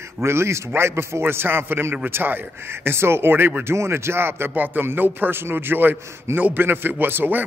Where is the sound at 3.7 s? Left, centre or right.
Right.